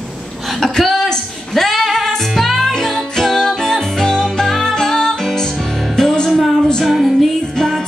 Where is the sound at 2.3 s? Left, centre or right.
Centre.